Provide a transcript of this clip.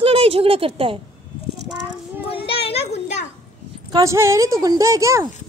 लड़ाई झगड़ा करता है। गुंडा है ना, गुंडा। कहाँ है रे तू, गुंडा है क्या?